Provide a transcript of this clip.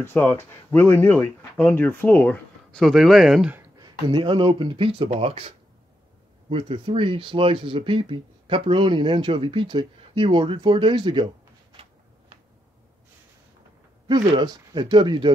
Socks willy-nilly onto your floor so they land in the unopened pizza box with the 3 slices of pepperoni and anchovy pizza you ordered 4 days ago. Visit us at